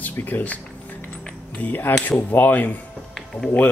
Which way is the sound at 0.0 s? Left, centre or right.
Left.